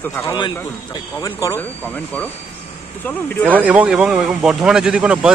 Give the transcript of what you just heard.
Comment করো, comment করো। তো চলো ভিডিও। এবং এবং এবং বর্ধমানে যদি কোনো বাস।